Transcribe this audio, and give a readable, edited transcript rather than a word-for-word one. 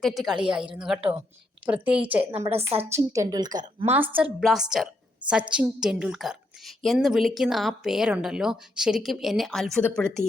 Cricket കളിയായിരുന്നു കേട്ടോ. പ്രത്യേകിച്ച് നമ്മുടെ സച്ചിൻ ടെണ്ടുൽക്കർ, മാസ്റ്റർ ബ്ലാസ്റ്റർ സച്ചിൻ ടെണ്ടുൽക്കർ എന്ന് വിളിക്കുന്ന ആ പേരുണ്ടല്ലോ, ശരിക്കും എന്നെ അത്ഭുതപ്പെടുത്തി.